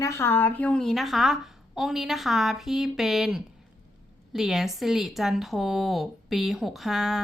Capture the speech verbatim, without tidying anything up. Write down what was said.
นะคะพี่องค์นี้นะคะ องค์นี้นะคะพี่เป็น เหรียญสิริจันโท ปีหกห้า